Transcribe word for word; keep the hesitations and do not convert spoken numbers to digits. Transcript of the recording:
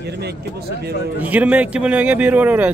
Yigirma ikki bo'lsa beraveradi. Yigirma ikki millionga berib yuboraveradi.